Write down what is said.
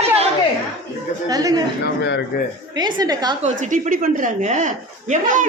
தள்ளுங்க. இல்லாமையா இருக்கு. பேஷண்ட்டை காக்க வச்சுட்டு இப்படி பண்றாங்க. எவ்வளவு?